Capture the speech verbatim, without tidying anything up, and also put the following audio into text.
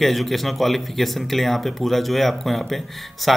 Educational qualification के लिए यहाँ पे पूरा जो है आपको यहाँ पे।